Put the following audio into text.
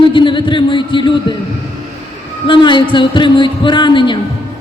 Іноді не витримують і люди, ламаються, отримують поранення.